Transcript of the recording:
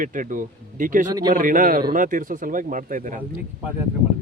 ಡಿ.ಕೆ. ಶಿವಕುಮಾರ್ ಋಣ ತೀರಿಸೋ ಸಲುವಾಗಿ ಮಾಡ್ತಾ ಇದ್ದಾರೆ. ವಾಲ್ಮೀಕಿ ಪಾದಯಾತ್ರೆ.